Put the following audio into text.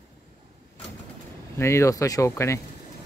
नहीं जी दोस्तों, शौक करें।